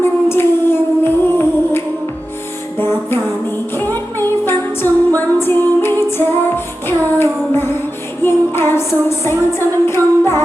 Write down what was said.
มันดีอย่างนี้ แบบว่าไม่คิดไม่ฝันจนวันที่มีเธอเข้ามา ยังแอบสงสัยว่าเธอเป็นคนแบบ